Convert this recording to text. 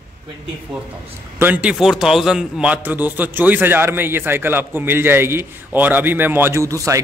24,000। 24,000 मात्र दोस्तों, 24,000 में ये साइकिल आपको मिल जाएगी। और अभी मैं मौजूद हूँ साइकिल।